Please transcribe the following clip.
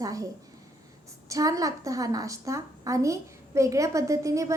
आहे. छान लागतं हा नाश्ता आणि वेगळ्या पद्धतीने.